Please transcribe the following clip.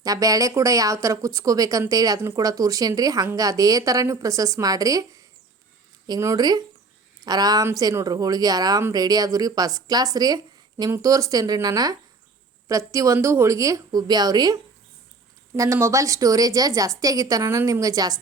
ಆ ಬೇಳೆ ಕೂಡ ಯಾವ ಥರ ಕುಚ್ಕೋಬೇಕಂತೇಳಿ ಅದನ್ನು ಕೂಡ ತೋರ್ಸೇನ್ರಿ. ಹಂಗೆ ಅದೇ ಥರ ನೀವು ಪ್ರೊಸೆಸ್ ಮಾಡಿರಿ. ಈಗ ನೋಡಿರಿ, ಆರಾಮ್ಸೆ ನೋಡ್ರಿ, ಹೋಳ್ಗೆ ಆರಾಮ್ ರೆಡಿ ಆದವು ರೀ. ಫಸ್ಟ್ ಕ್ಲಾಸ್ ರೀ. ನಿಮ್ಗೆ ತೋರಿಸ್ತೇನೆ ರೀ ನಾನು. ಪ್ರತಿಯೊಂದು ಹೋಳ್ಗೆ ಉಬ್ಬ್ಯಾವ್ರಿ. ನನ್ನ ಮೊಬೈಲ್ ಸ್ಟೋರೇಜ ಜಾಸ್ತಿ ಆಗಿತ್ತು, ನಾನು ನಿಮ್ಗೆ ಜಾಸ್ತಿ.